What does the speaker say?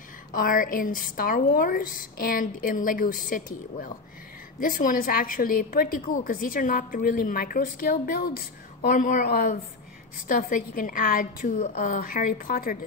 are in Star Wars and in Lego City. Well, this one is actually pretty cool because these are not really microscale builds, or more of stuff that you can add to a Harry Potter.